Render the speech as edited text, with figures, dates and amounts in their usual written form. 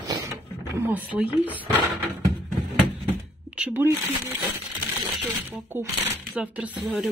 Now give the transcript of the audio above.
Масло есть. Чебуреки есть. Еще упаковку. Завтра сварим.